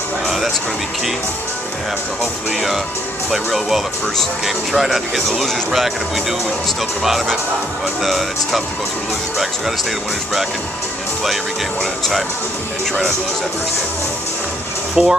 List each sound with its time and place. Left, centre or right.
3.3 s speech: centre
15.0 s speech: centre